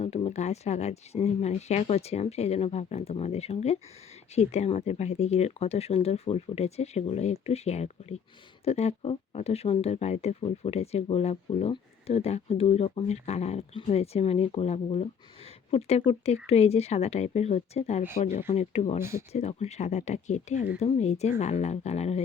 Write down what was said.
গাছ লাগা মানে শেয়ার করছিলাম, সেই জন্য ভাবলাম তোমাদের সঙ্গে শীতে আমাদের বাড়িতে গিয়ে কত সুন্দর ফুল ফুটেছে সেগুলোই একটু শেয়ার করি। তো দেখো কত সুন্দর বাড়িতে ফুল ফুটেছে গোলাপগুলো। তো দেখো দুই রকমের কালার হয়েছে, মানে গোলাপগুলো ফুটতে ফুটতে একটু এই যে সাদা টাইপের হচ্ছে, তারপর যখন একটু বড় হচ্ছে তখন সাদাটা কেটে একদম এই যে লাল লাল কালার হয়ে।